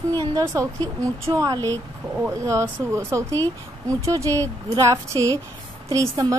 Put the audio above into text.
ની અંદર સૌથી ઊંચો આલેખ, સૌથી ઊંચો જે ગ્રાફ છે 30 નંબર.